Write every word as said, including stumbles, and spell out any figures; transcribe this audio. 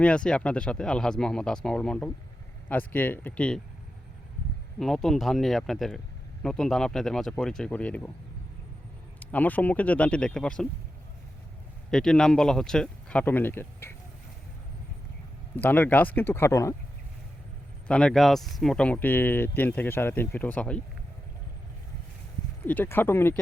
আমি আছি আপনাদের সাথে আলহাজ মোহাম্মদ আসমাউল মণ্ডল। আজকে একটি নতুন ধান নিয়ে আপনাদের নতুন ধান আপনাদের মাঝে পরিচয় করিয়ে দিব। আমার সম্মুখে যে ধানটি দেখতে পাচ্ছেন, এটির নাম বলা হচ্ছে খাটো মিনিকেট। ধানের গাছ কিন্তু খাটো না, ধানের গাছ মোটামুটি তিন থেকে সাড়ে তিন ফিট উঁচা হয়। এটা খাটো মিনিকেট।